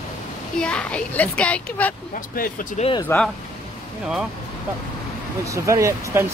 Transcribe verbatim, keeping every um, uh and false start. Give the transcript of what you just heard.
Yay, let's go, come on. That's paid for today, is that? You know, that, it's a very expensive.